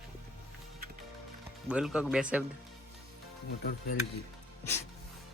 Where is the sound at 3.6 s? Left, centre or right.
Left.